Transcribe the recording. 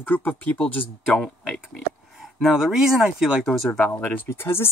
Group of people just don't like me. Now, the reason I feel like those are valid is because this